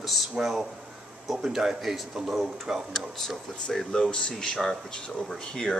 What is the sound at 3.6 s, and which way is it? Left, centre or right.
Speech, centre.